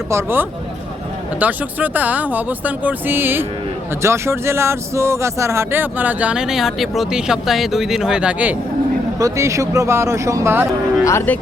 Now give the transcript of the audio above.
পর্ব। দর্শক শ্রোতা, অবস্থান করছি যশোর জেলার চৌগাছার হাটে। আপনারা জানেন এই হাটটি প্রতি সপ্তাহে 2 দিন হয়ে থাকে, প্রতি শুক্রবার ও সোমবার। আর।